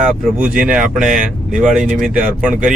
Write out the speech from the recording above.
પ્રભુજીને આપણે દિવાળી નિમિત્તે અર્પણ કરીએ.